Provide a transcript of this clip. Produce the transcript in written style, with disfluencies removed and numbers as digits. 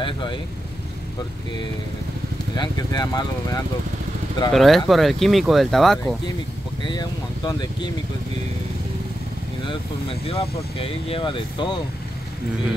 Eso ahí, porque vean que sea malo, me ando trabajando. Pero es por el químico del tabaco. Por el químico, porque hay un montón de químicos y no es por mentira, porque ahí lleva de todo.